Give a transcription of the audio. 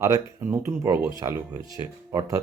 আর এক নতুন পর্ব চালু হয়েছে, অর্থাৎ।